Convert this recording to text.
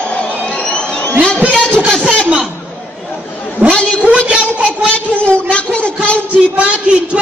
Na pia tukasema walikuja huko kwetu Nakuru County back in.